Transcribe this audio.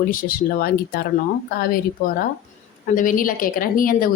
Police ஸ்டேஷனில் வாங்கி தரணும். காவேரி போகிறா. அந்த வெண்ணிலா கேட்குறா, நீ எந்த